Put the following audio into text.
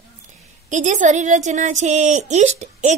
કે જે શરીર રચના છે ઈસ્ટ.